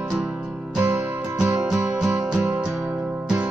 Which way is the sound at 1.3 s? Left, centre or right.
Centre.